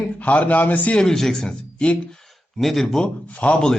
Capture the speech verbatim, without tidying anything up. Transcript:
Harnamesiyle bileceksiniz. İlk nedir bu? Fable.